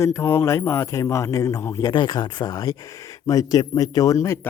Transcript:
นทองไหลมาเทมาเนืองนองอย่าได้ขาดสาย ไม่เจ็บไม่จนไม่ต